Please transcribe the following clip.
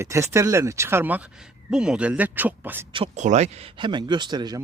Testerelerini çıkarmak bu modelde çok basit, çok kolay. Hemen göstereceğim.